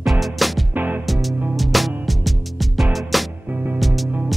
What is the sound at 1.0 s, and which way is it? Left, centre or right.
Music, centre.